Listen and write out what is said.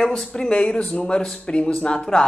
Pelos primeiros números primos naturais.